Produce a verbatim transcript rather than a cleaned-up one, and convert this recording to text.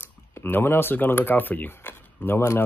No one else is gonna look out for you. No one else.